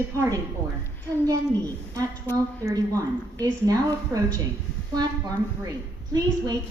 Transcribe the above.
Departing for Cheongnyangni at 12:31 is now approaching platform 3. Please wait.